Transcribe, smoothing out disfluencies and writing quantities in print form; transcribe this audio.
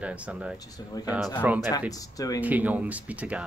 And Sunday. Just on the weekends. From at the King Ong's Pitaga.